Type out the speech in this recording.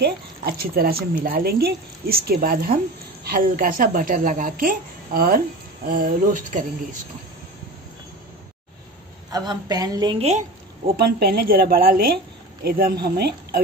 अच्छी तरह से मिला लेंगे। इसके बाद हम हल्का सा बटर लगा के और रोस्ट करेंगे इसको। अब हम पैन लेंगे, ओपन पैन है, ज़रा बड़ा लें एकदम हमें।